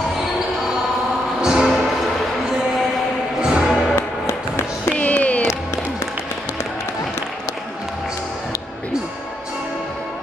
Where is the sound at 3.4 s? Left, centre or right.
Centre.